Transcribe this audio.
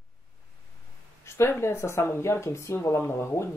Что является самым ярким символом новогодней